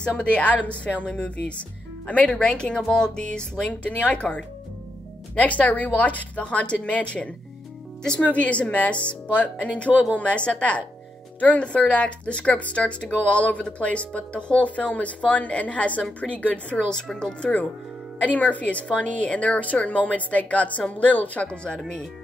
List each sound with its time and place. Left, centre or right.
0.0 s a woman's voice: left
2.3 s speech: left
3.6 s a woman's voice: left
5.3 s a woman's voice: left
16.9 s speech: centre
18.2 s a woman's voice: left